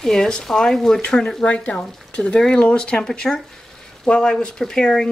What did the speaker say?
Is I would turn it right down to the very lowest temperature while I was preparing.